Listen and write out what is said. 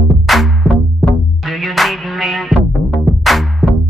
Do you need me?